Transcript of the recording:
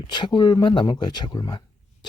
채굴만 남을 거예요. 채굴만.